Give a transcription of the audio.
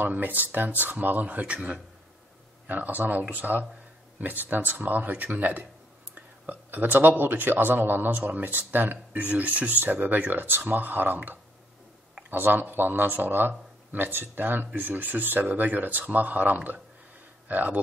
Məsciddən çıxmağın hökmü. Yəni azan oldusa, məsciddən çıxmağın hökmü nədir? Və cavab odur ki, azan olandan sonra məsciddən üzürsüz səbəbə görə çıxmaq haramdır. Azan olandan sonra məsciddən üzürsüz səbəbə görə çıxmaq haramdır. Əbu